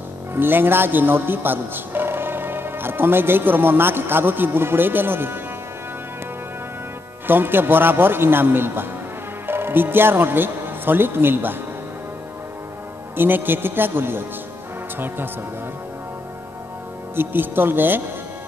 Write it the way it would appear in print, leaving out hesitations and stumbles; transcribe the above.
ଲେଙ୍ଗଡ଼ା ଯେ ନର୍ଦି ପାରୁଛି, ଆର୍ ତମେ ଯାଇକରି ମୋର୍ ନାକେ କାଦୋତି ବୁଡ଼ବୁଡ଼େଇ ଦେଲ ରେ। ତମକେ ବରାବର ଇନାମ ମିଲବା, ବିଦ୍ୟା ରଣରେ ସଲିଟ୍ ମିଲବା। ଇନେ କେତେଟା ଗୁଲି ଅଛି? 6ଟା ସର୍ଦାର। ଇ ପିସ୍ତଲରେ।